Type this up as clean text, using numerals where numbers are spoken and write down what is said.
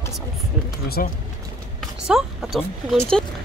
Ça me saoule. Tu veux ça? Ça? Attends, goûter.